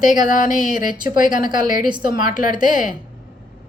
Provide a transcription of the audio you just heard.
అంతే కదా అని రెచ్చిపోయి కనుక లేడీస్తో మాట్లాడితే.